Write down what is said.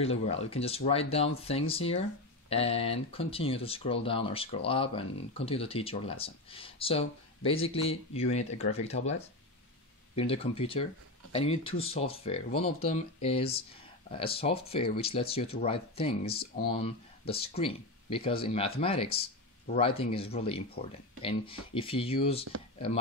Really well. You can just write down things here and continue to scroll down or scroll up and continue to teach your lesson. So basically you need a graphic tablet, you need a computer, and you need two software. One of them is a software which lets you to write things on the screen, because in mathematics writing is really important. And if you use